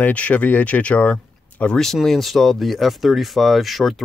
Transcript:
Chevy HHR. I've recently installed the F35 short